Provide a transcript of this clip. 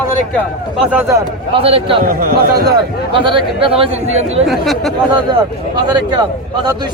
5000 5000 5000 5000 5000 ব্যথা পাইছেন? 5000 5000 5200।